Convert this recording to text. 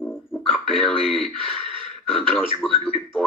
u kapeli, tražimo da ljudi